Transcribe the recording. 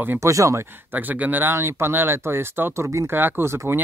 Poziomej. Także generalnie panele to jest to, turbinka jako uzupełnienie.